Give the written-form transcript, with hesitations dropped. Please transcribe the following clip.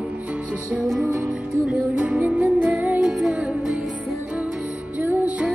写下我度秒如年难耐的离骚，就算。